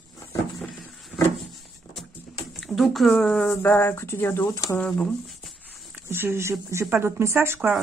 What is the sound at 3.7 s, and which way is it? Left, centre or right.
Speech, left.